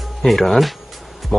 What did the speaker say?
이런.